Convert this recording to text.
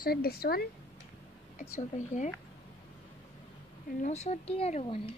So this one, it's over here. And also the other one.